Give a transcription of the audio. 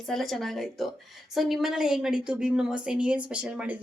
ಎಲ್ಲ ಚೆನ್ನಾಗಾಯಿತು. ಸೊ ನಿಮ್ಮನೇಲಿ ಹೇಗೆ ನಡೀತು ಭೀಮ್ ಅಮಾವಾಸ್ಯೆ? ನೀವೇನು ಸ್ಪೆಷಲ್ ಮಾಡಿದ್ರಿ?